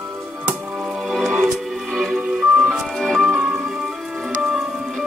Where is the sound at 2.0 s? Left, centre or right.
Centre.